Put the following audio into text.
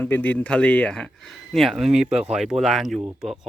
มันเป็นดินทะเลอะฮะ เนี่ยมันมีเปลือกหอยโบราณอยู่เปลือก